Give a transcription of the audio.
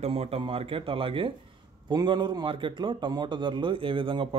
Tomato market అలాగే పుంగనూరు మార్కెట్లో tomato ధరలు ఏ విధంగా.